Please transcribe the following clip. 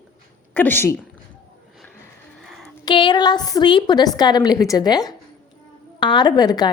കൃഷി. കേരള ശ്രീ പുരസ്കാരം ലഭിച്ചത് 6 പേർക്കാണ്.